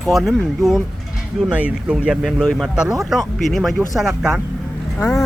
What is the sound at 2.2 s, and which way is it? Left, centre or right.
Speech, centre.